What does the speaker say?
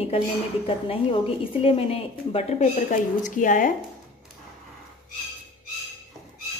निकलने में दिक्कत नहीं होगी, इसलिए मैंने बटर पेपर का यूज किया है।